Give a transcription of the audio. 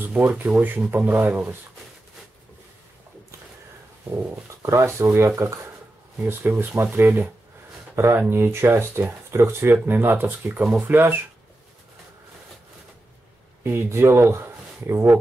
Сборке очень понравилось. Вот. Красил я, как если вы смотрели ранние части, в трехцветный натовский камуфляж. И делал его